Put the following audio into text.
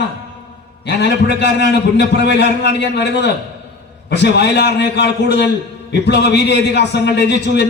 ഞാൻ ആലപ്പുഴക്കാരനാണ്, പുന്നപ്ര വയലാറിനാണ് ഞാൻ വരുന്നത്. പക്ഷെ വയലാറിനേക്കാൾ കൂടുതൽ വിപ്ലവ വീരേതിഹാസങ്ങൾ രചിച്ചു എന്ന്.